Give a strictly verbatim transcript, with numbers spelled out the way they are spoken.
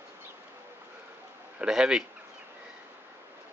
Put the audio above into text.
Er det heavy?